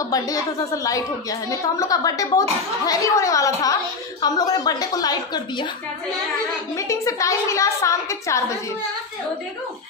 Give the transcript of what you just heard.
Birthday थोड़ा सा light हो गया है, नहीं तो हम लोग का बर्थडे बहुत हैवी होने वाला था। हम लोगों ने बर्थडे को लाइट कर दिया। मीटिंग से टाइम मिला शाम के 4 बजे।